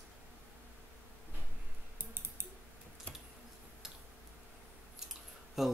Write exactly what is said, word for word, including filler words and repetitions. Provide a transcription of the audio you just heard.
Hello.